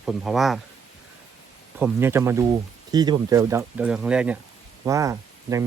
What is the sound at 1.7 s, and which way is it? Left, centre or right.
Speech, centre.